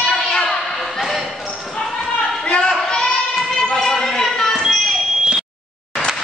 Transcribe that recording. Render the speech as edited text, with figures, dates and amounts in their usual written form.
Vielä! Hyvä Sanni!